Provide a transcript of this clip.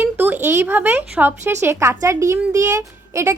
কিন্তু এইভাবে সবশেষে কাঁচা ডিম দিয়ে এটা।